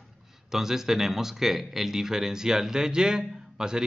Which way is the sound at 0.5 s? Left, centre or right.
Centre.